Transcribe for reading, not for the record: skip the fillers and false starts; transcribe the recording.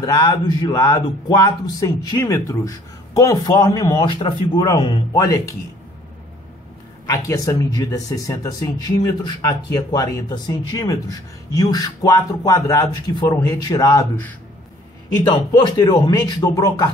Quadrados de lado 4 centímetros, conforme mostra a figura 1. Olha aqui. Aqui essa medida é 60 centímetros, aqui é 40 centímetros, e os 4 quadrados que foram retirados. Então, posteriormente, dobrou a